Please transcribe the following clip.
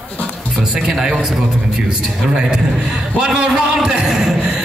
For a second, I also got confused. All right. One more round.